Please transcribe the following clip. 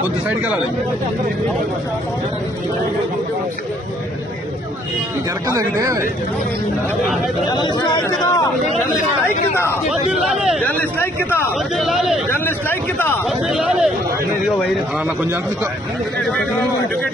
కొంచెం సైడ్కి వెళ్ళాలి. కొంచెం. కొంచెం.